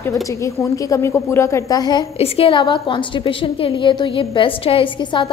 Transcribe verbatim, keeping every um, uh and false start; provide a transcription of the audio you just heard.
के बच्चे की खून की कमी को पूरा करता है। इसके अलावा कॉन्स्टिपेशन के लिए तो ये बेस्ट है। इसके साथ।